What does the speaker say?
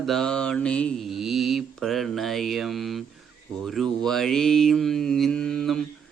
ഈ പ്രണയം. ഒരു വഴിയും നിന്നും.